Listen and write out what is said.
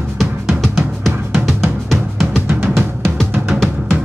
(no speech)